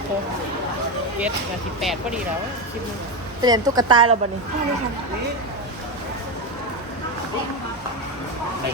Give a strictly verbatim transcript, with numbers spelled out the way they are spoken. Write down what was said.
หก เจ็ดนาทีแปดพอดีแล้วสิบโมง เปลี่ยนตุ๊กตาเราบ่นี้